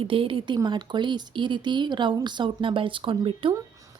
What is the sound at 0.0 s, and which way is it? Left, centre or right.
Speech, right.